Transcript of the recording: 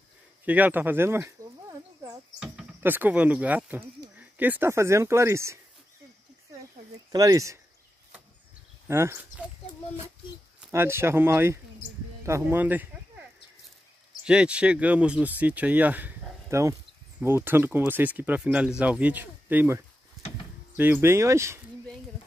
O que que ela tá fazendo, mãe? Escovando o gato. Tá escovando o gato? Uhum. O que você tá fazendo, Clarice? O que você vai fazer? Clarice? Hã? Ah, deixa eu arrumar aí. Tá arrumando aí. Gente, chegamos no sítio aí, ó. Então, voltando com vocês aqui pra finalizar o vídeo. E aí, amor? Veio bem hoje? Vim bem, graças.